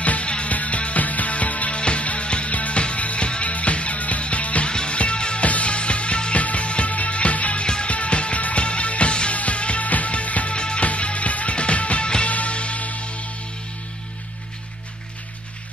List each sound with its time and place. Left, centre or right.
0.0 s music: left
1.8 s music: left
2.5 s music: left
4.6 s music: left
5.4 s music: left
7.6 s music: left
7.9 s music: left
8.4 s music: left
8.6 s music: left
9.8 s music: left
10.5 s music: left
10.9 s music: left
12.5 s music: left